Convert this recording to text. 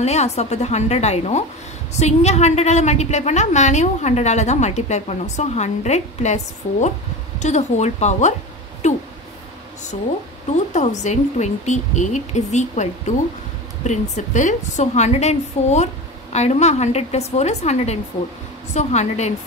இல்லையா? ஸோ அப்போ இது 100 ஆகிடும். ஸோ இங்கே 100ஆல் மல்டிப்ளை பண்ணால் மேலேயும் 100ஆல் தான் மல்டிப்ளை பண்ணும். So 100 plus 4 to the whole power 2. So 2028 is equal to principal. So 104 ஆயிடுமா? 100 plus 4 is 104. So 104.